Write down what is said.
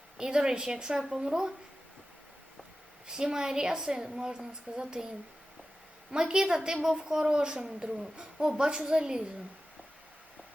І, до речі, якщо я помру, всі мої реси, можна сказати, їм. Микита, ти був хорошим другом. О, бачу залізо.